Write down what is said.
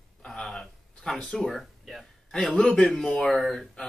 connoisseur. Yeah. I need a little bit more.